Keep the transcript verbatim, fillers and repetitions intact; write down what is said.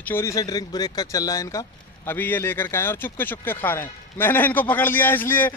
चोरी से drink break का चल रहा है इनका, अभी ये लेकर के आए और चुपके चुपके खा रहे हैं। मैंने इनको पकड़ लिया इसलिए।